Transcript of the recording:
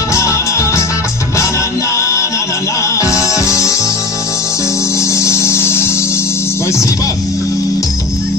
Спасибо.